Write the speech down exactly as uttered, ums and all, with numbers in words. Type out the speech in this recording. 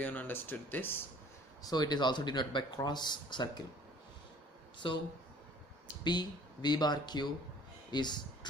Understood this. So it is also denoted by cross circle. So P V bar Q is